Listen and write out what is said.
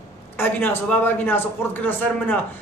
ئەبی ناسۆ بابا ئەبی ناسۆ قوڕت کردە سەر منە.